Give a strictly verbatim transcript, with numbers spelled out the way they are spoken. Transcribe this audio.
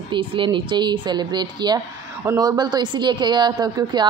इसलिए नीचे ही सेलिब्रेट किया। और नॉर्मल तो इसीलिए किया था क्योंकि आप।